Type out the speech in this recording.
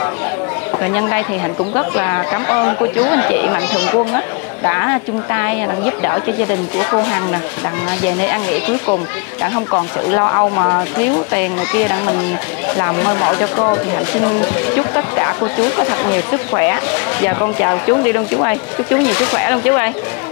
Và nhân đây thì Hạnh cũng rất là cảm ơn cô chú anh chị Mạnh Thường Quân á, đã chung tay đang giúp đỡ cho gia đình của cô Hằng nè, đang về nơi an nghỉ cuối cùng, đang không còn sự lo âu mà thiếu tiền này kia, đang mình làm ngôi mộ cho cô. Thì Hạnh xin chúc tất cả cô chú có thật nhiều sức khỏe. Giờ con chào chú đi luôn chú ơi, chúc chú nhiều sức khỏe luôn chú ơi.